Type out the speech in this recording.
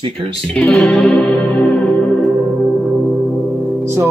Speakers. So